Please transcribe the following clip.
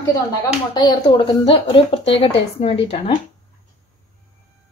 നമുക്കിത് ഉണ്ടാക്കാം. മുട്ട ചേർത്ത് കൊടുക്കുന്നത് ഒരു പ്രത്യേക ടേസ്റ്റിന് വേണ്ടിയിട്ടാണ്.